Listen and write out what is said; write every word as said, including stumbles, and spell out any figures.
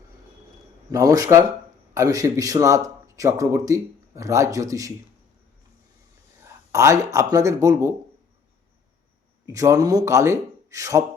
নমস্কার, আমি শ্রী বিশ্বনাথ চক্রবর্তী, রাজ জ্যোতিষী। আজ আপনাদের বলবো জন্মকালে সব।